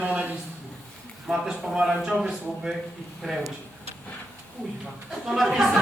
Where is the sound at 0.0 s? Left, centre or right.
Right.